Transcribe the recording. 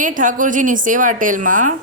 ઠાકોરજીની સેવા ટેલમાં.